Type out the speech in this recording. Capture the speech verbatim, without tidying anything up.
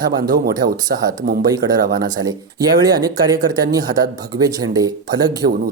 बांधव मोठ्या उत्साहात मुंबईकडे रवाना झाले. यावेळी अनेक कार्यकर्त्यांनी हातात भगवे झेंडे, फलक घेऊन.